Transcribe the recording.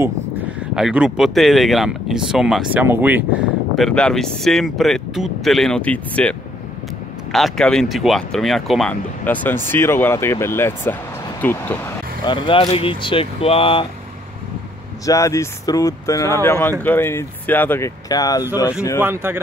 Al gruppo Telegram. Insomma, siamo qui per darvi sempre tutte le notizie H24, mi raccomando. Da San Siro, guardate che bellezza, tutto. Guardate chi c'è qua, già distrutto e non abbiamo ancora iniziato, che caldo. Sono 50 gradi.